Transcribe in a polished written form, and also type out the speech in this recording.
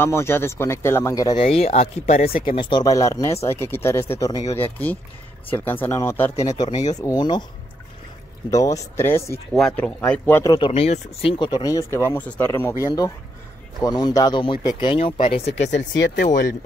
Vamos, ya desconecté la manguera de ahí. Aquí parece que me estorba el arnés. Hay que quitar este tornillo de aquí. Si alcanzan a notar, tiene tornillos 1, 2, 3 y 4. Hay 4 tornillos, 5 tornillos que vamos a estar removiendo con un dado muy pequeño. Parece que es el 7 o el